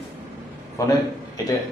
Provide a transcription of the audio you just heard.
ফলে এটা।